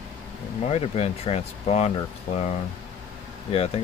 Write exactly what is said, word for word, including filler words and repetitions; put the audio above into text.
It might have been transponder clone. Yeah, I think.